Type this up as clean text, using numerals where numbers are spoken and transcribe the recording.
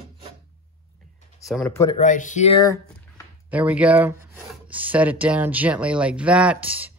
So I'm going to put it right here. There we go. Set it down gently like that.